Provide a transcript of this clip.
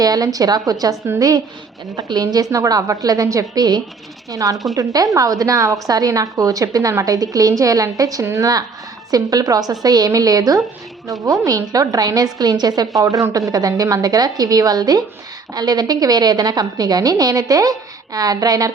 చేయాలని చిరాకు వచ్చేస్తుంది, ఎంత క్లీన్ చేసినా కూడా అవ్వట్లేదని చెప్పి నేను అనుకుంటుంటే మా వదిన ఒకసారి నాకు చెప్పిందనమాట, ఇది క్లీన్ చేయాలంటే చిన్న సింపుల్ ప్రాసెస్ ఏమీ లేదు, నువ్వు మీ ఇంట్లో డ్రైనేజ్ క్లీన్ చేసే పౌడర్ ఉంటుంది కదండి మన దగ్గర, కివీ వాళ్ళది, లేదంటే ఇంక వేరే ఏదైనా కంపెనీ కానీ, నేనైతే డ్రైనర్.